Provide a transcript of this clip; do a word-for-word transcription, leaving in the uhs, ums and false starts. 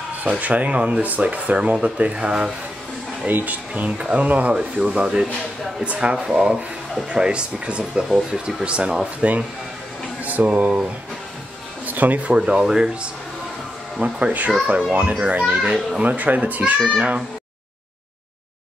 So I'm trying on this like thermal that they have, aged pink. I don't know how I feel about it. It's half off the price because of the whole fifty percent off thing. So it's twenty-four dollars. I'm not quite sure if I want it or I need it. I'm gonna try the t-shirt now.